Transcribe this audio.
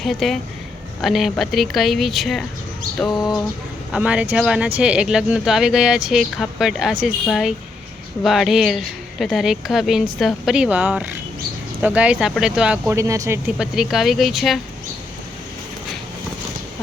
છે તે અને પત્રિકા એવી છે. તો અમારે જવાના છે. એક લગ્ન તો આવી ગયા છે, ખાપટ આશીષભાઈ વાઢેર તથા રેખાબેન સહ પરિવાર. તો ગાઈસ, આપણે તો આ કોડીનાર સાઈડથી પત્રિકા આવી ગઈ છે.